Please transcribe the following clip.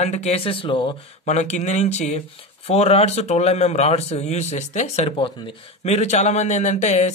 అలాంటి కేసెస్లో మనం కింది నుంచి 4 rods 12 mm rods use చేస్తే సరిపోతుంది. మీరు చాలామంది ఏంటంటే